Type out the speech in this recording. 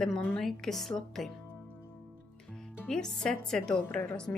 Лимонної кислоти. І все це добре розмішую.